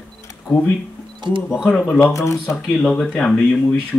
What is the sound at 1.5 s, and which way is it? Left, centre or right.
Speech, centre.